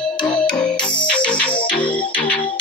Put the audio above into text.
(no speech)